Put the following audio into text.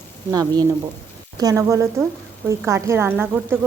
নামিয়ে নেব। কেন বলো তো, ওই কাঠে রান্না করতে।